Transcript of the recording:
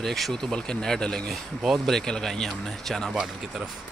Brake shoe तो बल्कि नए डलेंगे, बहुत ब्रेकें लगाई हैं हमने चाइना बॉर्डर की तरफ।